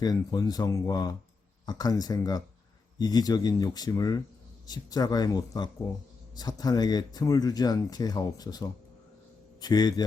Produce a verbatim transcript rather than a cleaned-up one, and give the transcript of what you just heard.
된 본성과 악한 생각, 이기적인 욕심을 십자가에 못 박고 사탄에게 틈을 주지 않게 하옵소서. 죄에 대한